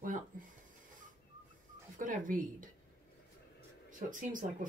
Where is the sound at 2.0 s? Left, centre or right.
Right.